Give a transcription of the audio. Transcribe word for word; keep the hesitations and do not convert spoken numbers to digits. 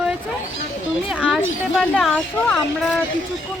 হয়েছে, তুমি আসতে পারলে আসো, আমরা কিছুক্ষণ।